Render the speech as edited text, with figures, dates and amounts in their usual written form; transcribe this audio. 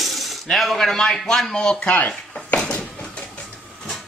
Now we're going to make one more cake.